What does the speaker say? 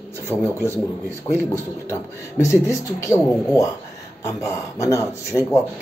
Safamu ya kula zimu rongozi. Kweli bosi tongo tambo. Mais c'est this tukia urongoa amba, mana sirengewa.